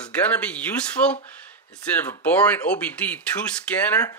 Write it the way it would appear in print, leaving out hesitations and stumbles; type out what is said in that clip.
It's gonna be useful instead of a boring OBD2 scanner.